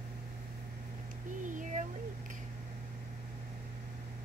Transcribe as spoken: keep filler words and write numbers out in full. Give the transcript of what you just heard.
Yay, you're awake.